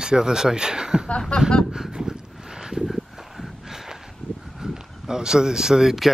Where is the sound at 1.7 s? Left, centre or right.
Centre.